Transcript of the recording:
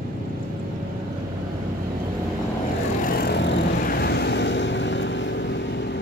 (no speech)